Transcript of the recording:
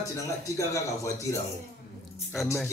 Na nga tika kaka voiture yango. Amen.